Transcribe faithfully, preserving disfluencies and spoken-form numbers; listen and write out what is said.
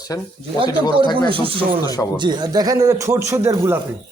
একদম পরিপূর্ণ সুস্থ সবল। সবল। জি, আর দেখেন এই যে ঠোঁট সুদের গোলাপি।